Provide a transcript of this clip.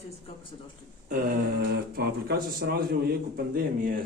Kako ste došli? Pa aplikaciju sam razvio u jeku pandemije.